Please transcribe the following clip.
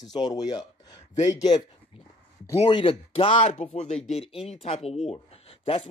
All the way up. They give glory to God before they did any type of war. That's